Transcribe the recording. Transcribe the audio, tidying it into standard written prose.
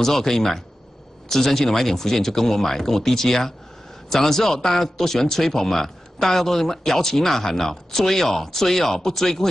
时候可以买？支撑性的买点浮现就跟我买，跟我低接啊。涨的时候大家都喜欢吹捧嘛，大家都什么摇旗呐喊哦，追哦追哦，不追会。